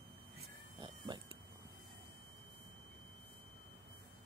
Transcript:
Alright, bye.